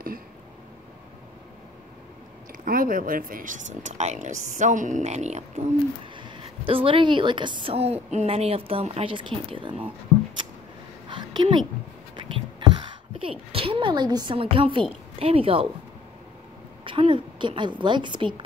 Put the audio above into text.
I might be able to finish this in time. There's so many of them. There's literally like so many of them. I just can't do them all. Get my freaking... Okay, can my leg be somewhat comfy? There we go. I'm trying to get my legs to be